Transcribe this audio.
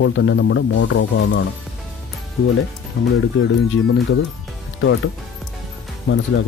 അപ്പോൾ തന്നെ നമ്മുടെ മോട്ടോർ ഓഫ് ആവുന്നതാണ്. ഇതുപോലെ നമ്മൾ എടുക്കുകയും ഇടുകയും ചെയ്യുമ്പോൾ നിങ്ങൾക്കത് വ്യക്തമായിട്ട് മനസ്സിലാക്കാൻ.